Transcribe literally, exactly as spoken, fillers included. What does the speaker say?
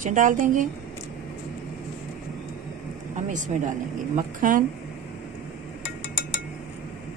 डाल देंगे। हम इसमें डालेंगे मक्खन।